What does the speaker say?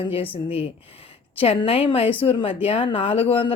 చేసింది. చెన్నై మైసూర్ మధ్య 400.